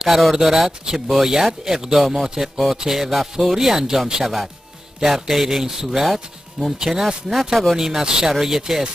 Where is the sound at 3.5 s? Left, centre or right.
Centre.